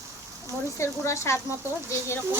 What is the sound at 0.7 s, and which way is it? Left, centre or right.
Stir, left.